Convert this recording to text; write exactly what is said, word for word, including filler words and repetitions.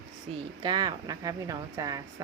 สี่เก้านะคะพี่น้องจ๋า